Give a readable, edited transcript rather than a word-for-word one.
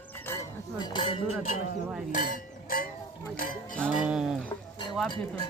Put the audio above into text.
असं वाटतं त्या दुरातून अशी वारी आहे. ते वाफ येतो.